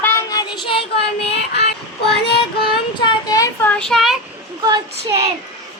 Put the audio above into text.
বাংলাদেশে গমের আর ফলে গম চাষের প্রসার ঘটছে।